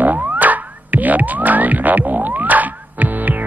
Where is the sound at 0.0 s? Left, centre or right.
Right.